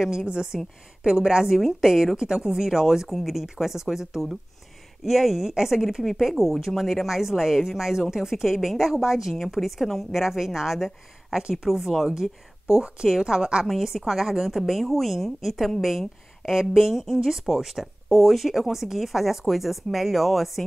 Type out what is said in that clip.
Amigos, assim, pelo Brasil inteiro, que estão com virose, com gripe, com essas coisas tudo. E aí, essa gripe me pegou de maneira mais leve, mas ontem eu fiquei bem derrubadinha, por isso que eu não gravei nada aqui pro vlog, porque eu amanheci com a garganta bem ruim e também bem indisposta. Hoje eu consegui fazer as coisas melhor, assim.